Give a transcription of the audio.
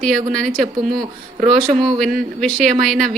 యగునని చెప్పుము. రోషము విషయమైన.